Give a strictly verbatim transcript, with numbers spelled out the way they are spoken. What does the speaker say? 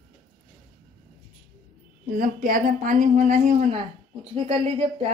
एकदम प्याज में पानी होना ही होना है, कुछ भी कर लीजिए प्याज।